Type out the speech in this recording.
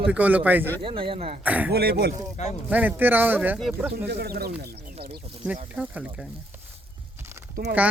पिकवलं पाहिजे. बोल बोल. नाही नाही, ते राहू द्या. नाही, ठेवा खाली, काय नाही.